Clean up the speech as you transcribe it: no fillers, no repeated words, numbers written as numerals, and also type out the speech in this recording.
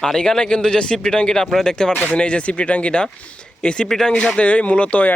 আর এখানে কিন্তু যে সিপটি ট্যাঙ্কিটা আপনারা দেখতে পারতেছেন, এই যে সিপটি ট্যাঙ্কিটা, এই সিপটি ট্যাঙ্কির সাথে মূলত।